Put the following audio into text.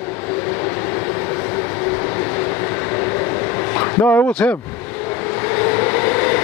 No, it was him.